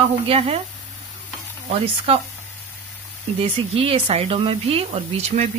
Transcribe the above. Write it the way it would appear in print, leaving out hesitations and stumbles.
हो गया है और इसका देसी घी ये साइडों में भी और बीच में भी।